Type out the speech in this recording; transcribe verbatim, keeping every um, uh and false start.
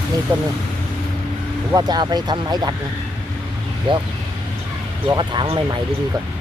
นี่ต้นนี้ ผมว่าจะเอาไปทำไม้ดัดนะ เดี๋ยว รอกระถางใหม่ๆดีๆก่อน